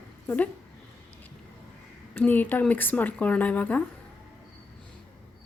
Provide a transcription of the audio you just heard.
ನೋಡಿ, ನೀಟಾಗಿ ಮಿಕ್ಸ್ ಮಾಡ್ಕೊಳ್ಳೋಣ ಇವಾಗ.